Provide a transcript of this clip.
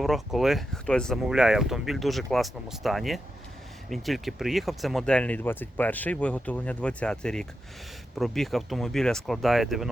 Коли хтось замовляє. Автомобіль в дуже класному стані. Він тільки приїхав, це модельний 21-й, виготовлення 20 рік. Пробіг автомобіля складає